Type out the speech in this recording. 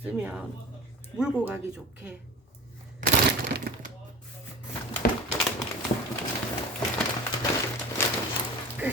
있으면 물고 가기 좋게.